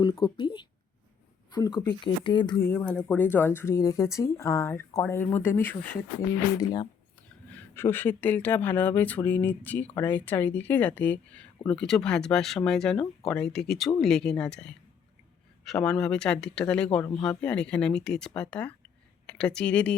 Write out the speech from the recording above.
ফুলকপি কেটে ধুয়ে ভালো করে জল ঝরিয়ে রেখেছি। আর কড়াইয়ের মধ্যে আমি সর্ষের তেল দিয়ে দিলাম। সর্ষের তেলটা ভালোভাবে ছড়িয়ে নিচ্ছি কড়াইয়ের চারিদিকে, যাতে কোনো কিছু ভাজবার সময় যেন কড়াইতে কিছু লেগে না যায়। সমানভাবে চারদিকটা তাহলে গরম হবে। আর এখানে আমি তেজপাতা একটা চিড়ে দিয়ে।